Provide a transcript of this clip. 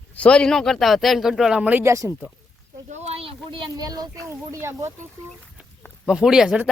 Sorry ન કરતા હોય, ત્રણ કંટ્રોલા મળી જશે ને તો. તો જોવો, અહીંયા ગુડિયાનો વેલો છે, હું ગુડિયા ગોતું છું. પણ હુડિયા જડતા.